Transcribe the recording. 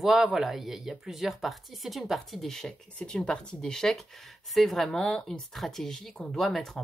Voilà, il y a plusieurs parties. C'est une partie d'échecs. C'est une partie d'échecs. C'est vraiment une stratégie qu'on doit mettre en